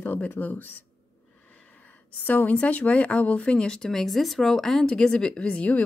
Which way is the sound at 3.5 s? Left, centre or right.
Centre.